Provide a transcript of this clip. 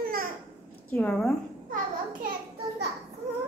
কি বাবা? বাবাকে একটু দেখো।